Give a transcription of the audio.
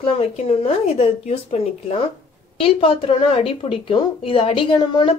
வைக்கணும்னா இதை யூஸ் பண்ணிக்கலாம். ஸ்டீல் பாத்திரம்னா அடி பிடிக்கும். இது அடிகனமான